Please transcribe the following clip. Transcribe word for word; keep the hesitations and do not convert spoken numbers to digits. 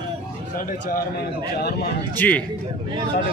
साढ़े चार मन, चार मन। जी। साढ़े।